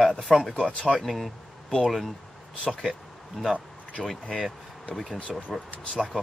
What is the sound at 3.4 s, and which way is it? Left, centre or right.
Speech, centre.